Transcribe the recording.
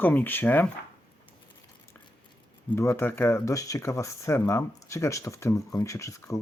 Komiksie była taka dość ciekawa scena. Ciekawe, czy to w tym komiksie, czy